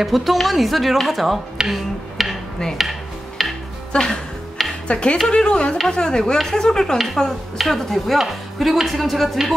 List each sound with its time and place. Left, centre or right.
0.0 s speech: centre
1.6 s music: centre
3.9 s music: centre
4.8 s speech: centre